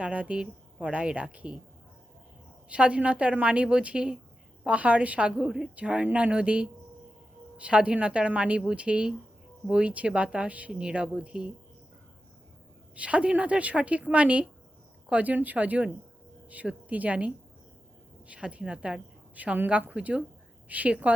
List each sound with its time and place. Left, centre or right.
0.0 s a woman's voice: centre
2.6 s a woman's voice: centre
13.0 s a woman's voice: centre